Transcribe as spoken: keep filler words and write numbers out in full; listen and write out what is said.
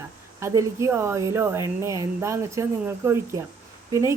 അതിലേക്ക് ഓയിലോ എണ്ണയോ എന്താണെന്ന് വെച്ചാൽ നിങ്ങൾക്ക് ഒഴിക്കാം. പിന്നെ.